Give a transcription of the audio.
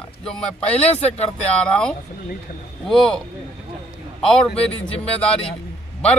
जो मैं पहले से करते आ रहा हूँ वो और मेरी जिम्मेदारी बढ़।